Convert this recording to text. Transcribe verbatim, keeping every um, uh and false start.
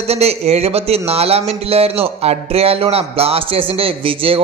എഴുപത്തിനാലാം മിനിറ്റിലായിരുന്നു Adrian Luna ബ്ലാസ്റ്റേഴ്സിന്റെ വിജയ.